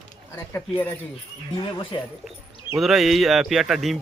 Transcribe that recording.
আর একটা পেয়ার আছে ডিমে বসে আছে। বন্ধুরা, এই পেয়ারটা ডিম।